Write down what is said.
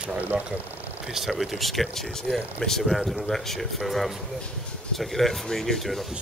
Show, like a piss take, we do sketches, mess around and all that shit for take it that for me and you doing like a